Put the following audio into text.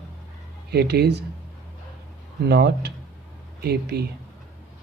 It is not AP.